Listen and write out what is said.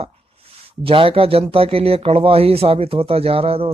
जायका जनता के लिए कड़वा ही साबित होता जा रहा है।